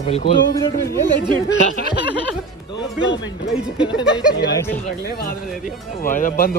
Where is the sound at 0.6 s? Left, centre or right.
Centre.